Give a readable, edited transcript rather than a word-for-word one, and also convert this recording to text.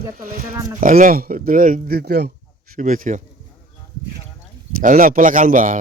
চলো এটা রান্না। হ্যালো, দিতে শুভেচ্ছা। আরে না, পোলা কানবা।